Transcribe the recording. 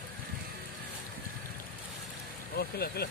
Oh, kilo, kilo.